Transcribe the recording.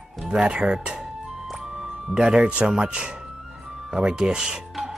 That hurt. That hurt so much. Oh my gosh.